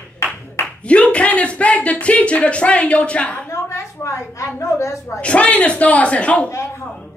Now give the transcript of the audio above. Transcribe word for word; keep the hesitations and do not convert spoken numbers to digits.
You can't expect the teacher to train your child. I know that's right. I know that's right. Training starts at home. At home.